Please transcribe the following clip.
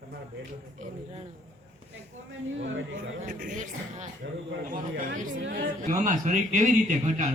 મામા, શરીર કેવી રીતે ઘટાડવું?